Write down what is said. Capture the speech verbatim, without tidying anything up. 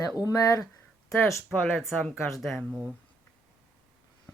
Umer też polecam każdemu.